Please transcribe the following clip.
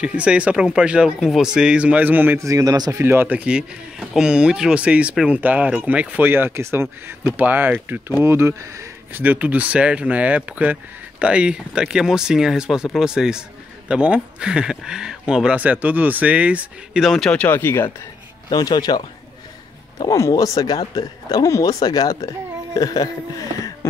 Isso aí só pra compartilhar com vocês mais um momentozinho da nossa filhota aqui. Como muitos de vocês perguntaram como é que foi a questão do parto e tudo, se deu tudo certo na época. Tá aí, tá aqui a mocinha a resposta pra vocês, tá bom? Um abraço aí a todos vocês e dá um tchau tchau aqui, gata. Dá um tchau tchau. Tá uma moça gata, tá uma moça gata.